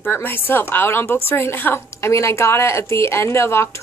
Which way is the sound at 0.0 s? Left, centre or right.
Left.